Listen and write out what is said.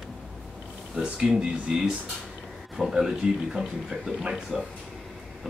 The skin disease from allergy becomes infected mites. The